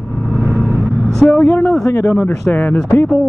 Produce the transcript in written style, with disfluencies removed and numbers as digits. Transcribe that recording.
So yet another thing I don't understand is people